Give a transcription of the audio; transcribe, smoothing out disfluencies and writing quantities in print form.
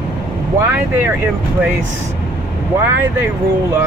Why they are in place, why they rule us.